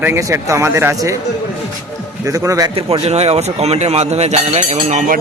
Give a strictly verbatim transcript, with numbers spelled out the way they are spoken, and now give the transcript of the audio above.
Set তো আমাদের আছে। যদি কোনো ব্যক্তির প্রয়োজন হয়, অবশ্যই কমেন্টের মাধ্যমে জানাবেন এবং নম্বর।